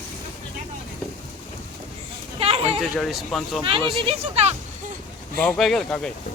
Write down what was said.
45-55 plus. दिसू का? भाव काय गेला का काय?